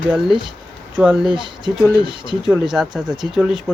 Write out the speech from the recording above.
42, 44, 46, 46। আচ্ছা আচ্ছা, 46।